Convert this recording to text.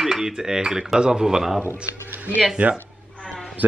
Eten eigenlijk. Dat is al voor vanavond. Yes. Ja.